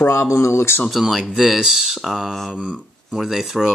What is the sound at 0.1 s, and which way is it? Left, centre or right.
Speech, left.